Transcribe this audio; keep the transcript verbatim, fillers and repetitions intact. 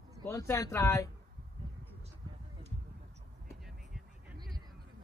Koncentrálj!